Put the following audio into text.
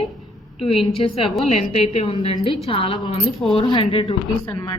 2 inches above length అయితే ఉందండి. చాలా బాగుంది. 400 రూపీస్ అనమాట.